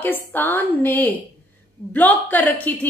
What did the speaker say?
पाकिस्तान ने ब्लॉक कर रखी थी।